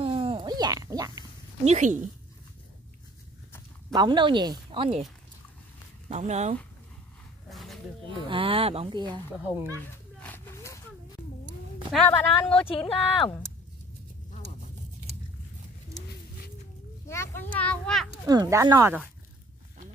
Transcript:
Ôi dạ, dạ. Như khỉ. Bóng đâu nhỉ? On nhỉ? Bóng đâu? À, bóng kia. Nó hồng. Nào, bạn ăn ngô chín không? Dạ, con no quá. Ừ, đã no rồi.